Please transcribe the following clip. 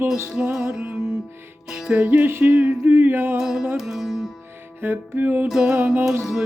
Dostlarım, işte yeşil rüyalarım, hep bir oda nazlı.